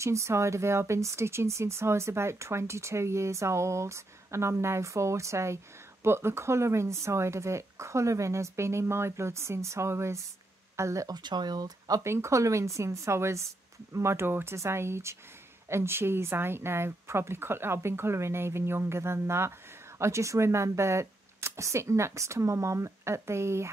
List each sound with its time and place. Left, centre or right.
0.0 s speech: right
11.1 s speech: right
12.0 s speech: right